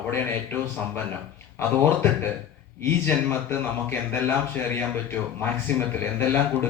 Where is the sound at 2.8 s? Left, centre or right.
Left.